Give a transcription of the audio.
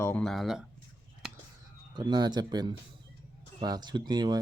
องนานแล้ว ก็น่าจะเป็น ฝากชุดนี้ไว้